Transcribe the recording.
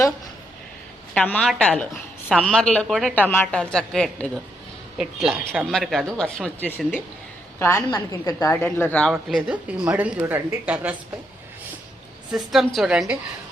టమాటాలు సమ్మర్లో కూడా టమాటాలు చక్కగా ఎట్లేదు. ఎట్లా సమ్మర్ కాదు, వర్షం వచ్చేసింది కానీ మనకి ఇంకా గార్డెన్లో రావట్లేదు. ఈ మడులు చూడండి, టెర్రస్పై సిస్టమ్ చూడండి.